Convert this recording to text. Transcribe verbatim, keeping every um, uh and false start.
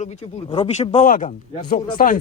Robicie burdel. Robi się bałagan. Zo- Stań.